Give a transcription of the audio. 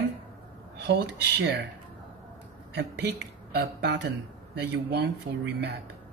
Hold share and pick a button that you want for remap.